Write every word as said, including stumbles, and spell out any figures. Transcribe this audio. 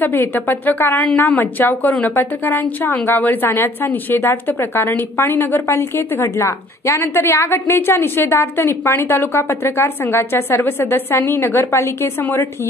सभेत पत्रकारांना मज्जाव करून पत्रकारांच्या अंगावर जाण्याचा निषेधार्थ प्रकार निपाणी नगरपालिकेत घडला. यानंतर या घटनेच्या निषेधार्थ निपाणी तालुका पत्रकार संघाच्या सर्व सदस्यांनी नगरपालिकेसमोर ठिय्या.